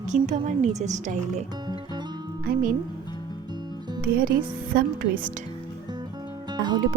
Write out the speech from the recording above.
কিন্তু আমার নিজের স্টাইলে। I mean, there is some twist. তাহলে।